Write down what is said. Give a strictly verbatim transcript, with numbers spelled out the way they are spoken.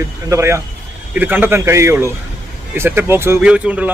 എന്താ പറയുക, ഇത് കണ്ടെത്താൻ കഴിയുകയുള്ളൂ. ഈ സെറ്റപ്പ് ബോക്സ് ഉപയോഗിച്ചുകൊണ്ടുള്ള.